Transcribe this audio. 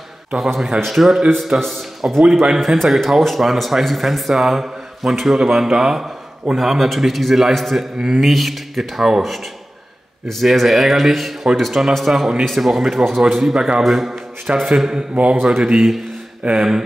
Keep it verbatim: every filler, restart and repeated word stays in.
Doch was mich halt stört, ist, dass, obwohl die beiden Fenster getauscht waren, das heißt, die Fenstermonteure waren da und haben natürlich diese Leiste nicht getauscht. Ist sehr, sehr ärgerlich. Heute ist Donnerstag und nächste Woche Mittwoch sollte die Übergabe stattfinden. Morgen sollte die ähm,